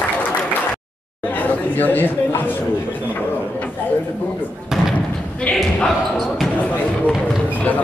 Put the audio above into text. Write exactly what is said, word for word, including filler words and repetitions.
Ja, nee.